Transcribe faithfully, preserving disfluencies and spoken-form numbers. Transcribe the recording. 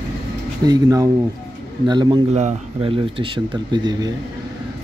ಈಗ ನಾವು Nelamangala railway station ತಲುಪಿದ್ದೀವಿ.